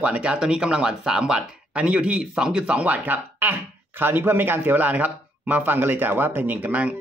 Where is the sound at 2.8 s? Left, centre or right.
Right.